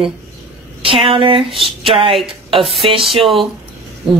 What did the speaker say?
Counter-Strike official.